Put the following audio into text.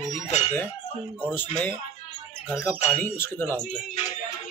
Boring करते हैं और उसमें घर का पानी उसके अंदर डालते हैं।